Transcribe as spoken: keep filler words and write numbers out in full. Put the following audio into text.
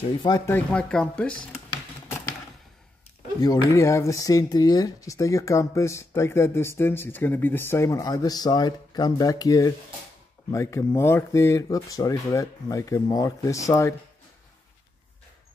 So if I take my compass, you already have the center here. Just take your compass, take that distance. It's gonna be the same on either side. Come back here, make a mark there. Oops, sorry for that. Make a mark this side.